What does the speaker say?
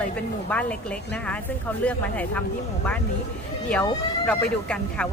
เป็นหมู่บ้านเล็ก ๆนะคะ ซึ่งเขาเลือกมาถ่ายทำที่หมู่บ้านนี้ เดี๋ยวเราไปดูกันค่ะ